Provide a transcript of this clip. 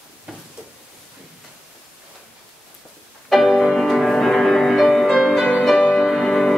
(no speech)